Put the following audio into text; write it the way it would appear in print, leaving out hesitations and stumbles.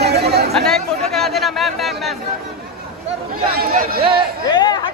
अन्ना एक फोटो करा देना। Ma'am ma'am ma'am.